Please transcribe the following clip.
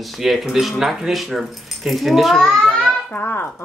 Yeah, conditioner, not conditioner. Conditioner dry out. Stop.